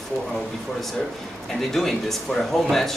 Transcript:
Before the serve, and they're doing this for a whole match.